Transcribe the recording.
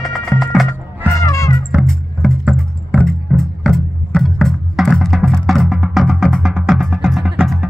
(no speech)